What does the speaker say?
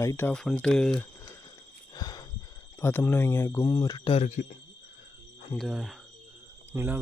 Light off பண்ணிட்டு பார்த்தோம்னா இங்கே கும் இருட்டாக இருக்குது. அந்த நிலா.